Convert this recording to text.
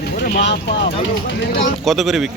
কত করে বিক্রি?